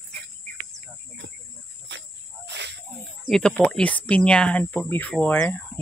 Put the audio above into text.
Ito po is pinyahan po before.